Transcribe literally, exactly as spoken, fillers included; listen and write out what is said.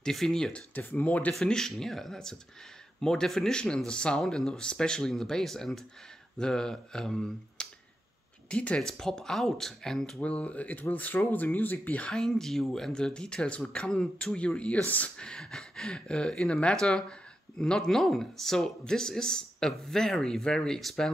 Definiert, def- more definition, yeah, that's it. More definition in the sound, in the, especially in the bass, and the um, details pop out, and will it will throw the music behind you, and the details will come to your ears uh, in a matter not known. So this is a very, very expensive.